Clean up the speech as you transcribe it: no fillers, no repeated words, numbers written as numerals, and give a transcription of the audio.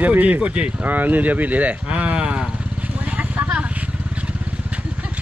Dia pilih. Ha, ni dia pilih deh. Ha.